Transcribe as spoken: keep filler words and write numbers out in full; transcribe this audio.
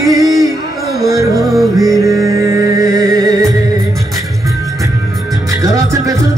আমার হবি রে। যারা আছেন পেছনে।